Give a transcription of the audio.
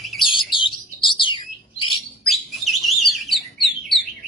(no speech)